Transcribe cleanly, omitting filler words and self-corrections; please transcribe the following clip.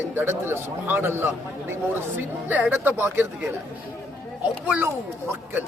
இந்த இடத்துல சுப்ஹானல்லாஹ், நீங்க ஒரு சின்ன இடத்தை பார்க்கறதுக்கு இல்ல, அவ்வளவு மக்கள்.